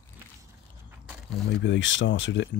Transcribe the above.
Or maybe they started it in